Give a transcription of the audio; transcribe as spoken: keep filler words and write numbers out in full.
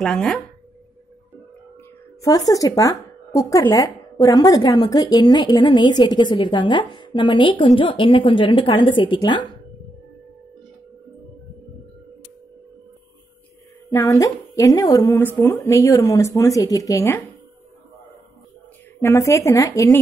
First ஸ்டெப்பாக குக்கரில் ஒரு ஐம்பது கிராமுக்கு எண்ணெய் இல்லைன்னா நெய் சேர்த்திக்க சொல்லியிருக்காங்க. நம்ம நெய் கொஞ்சம் எண்ணெய் கொஞ்சம் ரெண்டு கலந்து சேர்த்திக்கலாம். நான் வந்து எண்ணெய் ஒரு மூணு ஸ்பூனும் நெய் ஒரு மூணு ஸ்பூனும் சேர்த்திருக்கேங்க. நம்ம சேர்த்தின எண்ணெய்.